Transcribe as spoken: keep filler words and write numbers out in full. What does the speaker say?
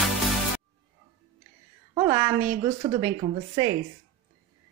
Olá, amigos, tudo bem com vocês?